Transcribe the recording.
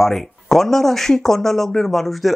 পারে। কন্যা রাশি, কন্যা লগ্নের মানুষদের